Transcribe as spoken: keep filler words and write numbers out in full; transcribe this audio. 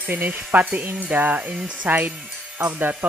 Finish pattying the inside of the.